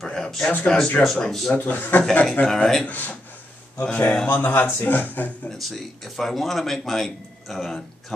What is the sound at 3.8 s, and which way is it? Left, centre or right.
Speech, left.